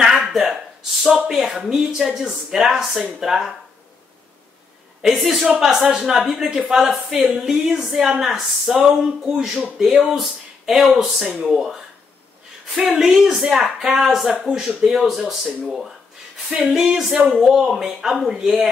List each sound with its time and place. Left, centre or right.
0.0 s a sound: centre
1.3 s speech: centre
5.0 s speech: centre
12.7 s speech: centre